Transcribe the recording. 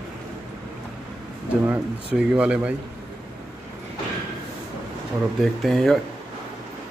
जो मैं स्विगी वाले भाई, और अब देखते हैं ये।